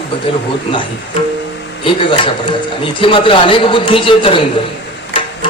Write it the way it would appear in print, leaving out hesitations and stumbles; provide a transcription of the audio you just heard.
बदल होत नाही, एकच अशा प्रकारचा. आणि इथे मात्र अनेक बुद्धीचे तरंग.